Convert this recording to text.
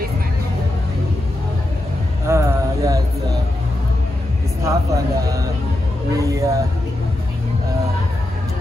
Yeah, it's tough and we.